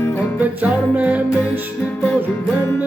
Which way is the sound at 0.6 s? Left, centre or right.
Right.